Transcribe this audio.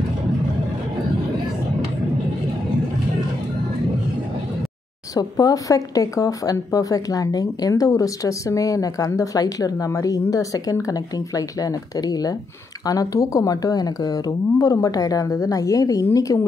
So perfect take off and perfect landing. எந்த ஒரு ஸ்ட்ரெஸ்ஸுமே எனக்கு அந்த ஃப்ளைட்டில் இருந்த மாதிரி இந்த செகண்ட் கனெக்டிங் ஃப்ளைட்டில் எனக்கு தெரியல. ஆனால் தூக்கம் மட்டும் எனக்கு ரொம்ப ரொம்ப டயர்டாக இருந்தது. நான் ஏன் இதை இன்றைக்கி உங்களுக்கு